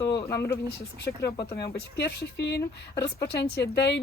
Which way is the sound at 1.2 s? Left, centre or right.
Centre.